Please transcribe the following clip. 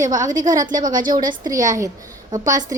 सेवा अगदी घरातल्या बघा जेवढ्या स्त्रिया आहेत, 5 स्त्रिया.